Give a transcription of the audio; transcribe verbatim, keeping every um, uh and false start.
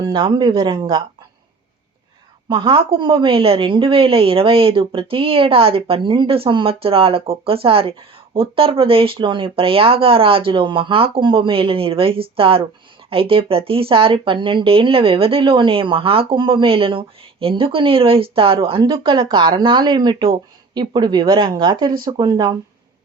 వివరంగా. మహాకుంభమేళ రెండు వేల ఇరవై ఐదు ప్రతి ఏడాది పన్నెండు సంవత్సరాలకు ఒక్కసారి ఉత్తరప్రదేశ్లోని ప్రయాగరాజ్లో మహాకుంభమేళ నిర్వహిస్తారు. అయితే ప్రతిసారి పన్నెండేండ్ల వ్యవధిలోనే మహాకుంభమేళను ఎందుకు నిర్వహిస్తారు, అందుకు గల కారణాలేమిటో ఇప్పుడు వివరంగా తెలుసుకుందాం.